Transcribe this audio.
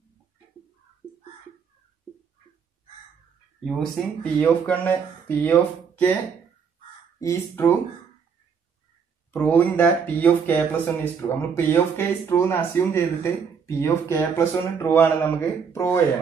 Using P of k is true, proving that P of k plus 1 is true. നമ്മൾ P of k is true എന്ന് assume ചെയ്തിട്ട് P of k plus 1 true ആണെന്ന് നമുക്ക് prove ചെയ്യണം.